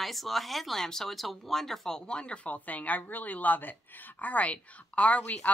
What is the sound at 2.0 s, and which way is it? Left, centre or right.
Speech, left.